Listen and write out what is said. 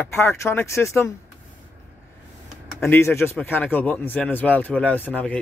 A Parktronic system, and these are just mechanical buttons in as well to allow us to navigate